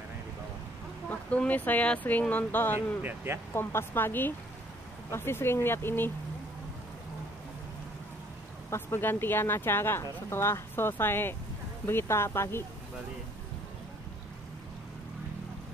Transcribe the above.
Waktu saya sering nonton Lihat ya. Kompas Pagi, pasti sering lihat ini. Pas pergantian acara setelah selesai berita pagi. Kembali.